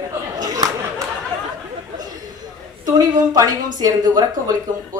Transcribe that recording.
துணிவும் பணிவும் சேர்ந்து உறக்க ஒலிக்கும்.